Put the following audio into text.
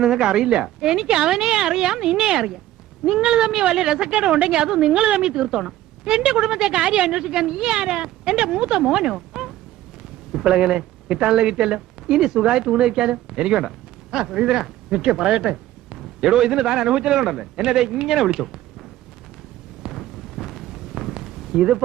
നിങ്ങൾക്ക് അറിയില്ല. എനിക്ക് അവനെ അറിയാം, നിന്നെ അറിയാം. നിങ്ങൾ തമ്മിൽ വല്ല രസക്കേടും ഉണ്ടെങ്കിൽ അത് നിങ്ങൾ തമ്മിൽ തീർത്തോണം. എന്റെ കുടുംബത്തെ കാര്യം അന്വേഷിക്കാൻ നീ ആരാ? എന്റെ മൂത്ത മോനോ? ഇപ്പോഴെങ്ങനെ കിട്ടാനുള്ള കിട്ടിയല്ലോ, ഇനി സുഖമായിട്ട് ഊണ് കഴിക്കാലോ. എനിക്ക് വേണ്ട. ശ്രീധര, നിക്ക് പറയട്ടെ. എടോ, ഇതിന് താൻ അനുഭവിച്ചല്ലുണ്ടല്ലേ എന്നെ ദേ ഇങ്ങനെ വിളിച്ചോ. ഇതിപ്പോ.